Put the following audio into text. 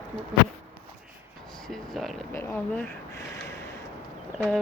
Bugün sizlerle beraber.